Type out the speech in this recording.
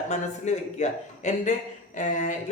മനസ്സിൽ വെക്കുക. എന്റെ.